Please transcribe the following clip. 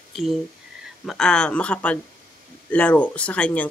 Makapaglaro sa kanyang